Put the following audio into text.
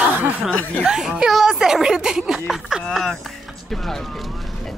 He lost everything. You fuck.